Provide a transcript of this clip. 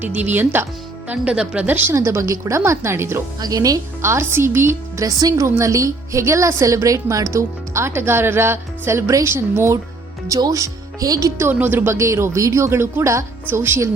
ಇದ್ದೀವಿ ಅಂತ ತಂಡದ ಪ್ರದರ್ಶನದ ಬಗ್ಗೆ ಕೂಡ ಮಾತನಾಡಿದ್ರು. ಹಾಗೇನೆ RCB dressing room ನಲ್ಲಿ ಹೇಗೆಲ್ಲ ಸೆಲೆಬ್ರೇಟ್ ಮಾಡ್ತು, ಆಟಗಾರರ ಸೆಲೆಬ್ರೇಷನ್ ಮೋಡ್, ಜೋಶ್ ಹೇಗಿತ್ತು ಅನ್ನೋದ್ರ ಬಗ್ಗೆ ಇರೋ ವಿಡಿಯೋಗಳು ಕೂಡ ಸೋಷಿಯಲ್.